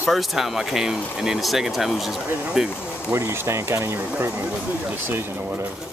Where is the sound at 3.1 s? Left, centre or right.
Right.